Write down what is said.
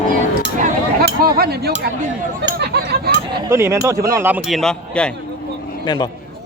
ครับ พ่อพันธุ์เดียวกันดิ ตัวนี้แม่นตัวที่มันนอนหลับเมื่อกี้บ่ยาย แม่นบ่